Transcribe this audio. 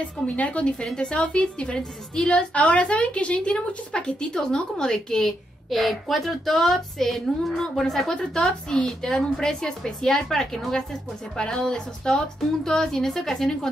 Combinar con diferentes outfits, diferentes estilos. Ahora, saben que Shein tiene muchos paquetitos, ¿no? Como de que 4 tops en uno, bueno, o sea, 4 tops y te dan un precio especial para que no gastes por separado de esos tops juntos. Y en esta ocasión encontré